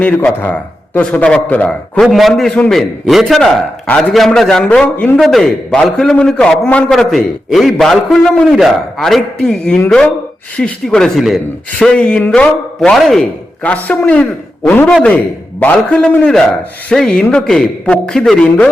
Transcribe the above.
কথা। তো শ্রোতা ভক্তরা খুব মন দিয়ে শুনবেন। এছাড়া আজকে আমরা জানবো ইন্দ্রদেব বালখিল্য মুনিকে অপমান করাতে এই বালখুল্য মুনিরা আরেকটি ইন্দ্র সৃষ্টি করেছিলেন। সেই ইন্দ্র পরে কাশ্যপমুনির অনুরোধে বালখুল্য মুনিরা সেই ইন্দ্রকে পক্ষীদের ইন্দ্র